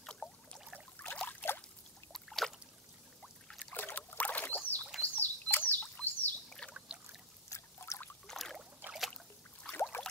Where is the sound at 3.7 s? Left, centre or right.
Left.